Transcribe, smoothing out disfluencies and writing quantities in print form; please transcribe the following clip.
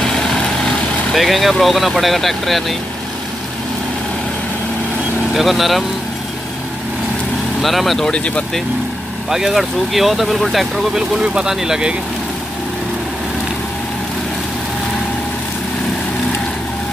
देखेंगे अब रोकना पड़ेगा ट्रैक्टर या नहीं। देखो नरम नरम है थोड़ी सी पत्ती, बाकी अगर सूखी हो तो बिल्कुल ट्रैक्टर को बिल्कुल भी पता नहीं लगेगी।